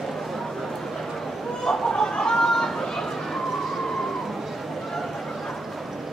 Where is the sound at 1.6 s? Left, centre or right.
Centre.